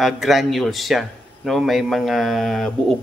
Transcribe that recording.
Granules siya, no? May mga buo.